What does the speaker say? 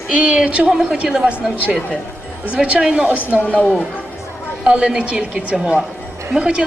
І чого ми хотіли вас навчити? Звичайно, основ наук, але не тільки цього. Ми хотіли.